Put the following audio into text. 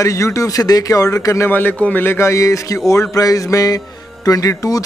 YouTube से देख के ऑर्डर करने वाले को मिलेगा ये इसकी ओल्ड प्राइस में 22।